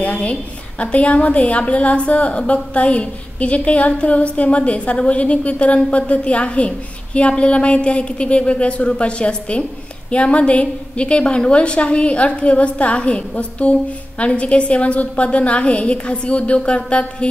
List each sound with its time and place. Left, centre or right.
0.0 s a woman's voice: left